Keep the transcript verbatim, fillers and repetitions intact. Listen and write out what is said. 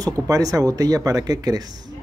Ocupar esa botella para qué crees?